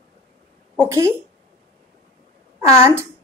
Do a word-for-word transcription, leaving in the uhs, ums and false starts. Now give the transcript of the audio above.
Okay, and